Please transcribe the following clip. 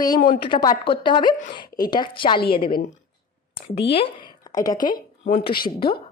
এই মন্ত্রটা পাঠ করতে হবে, এটা চালিয়ে দেবেন, দিয়ে এটাকে মন্ত্রসিদ্ধ।